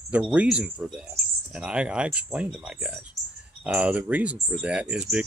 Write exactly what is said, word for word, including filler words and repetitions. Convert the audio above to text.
The reason for that, and I, I explained to my guys, uh, the reason for that is because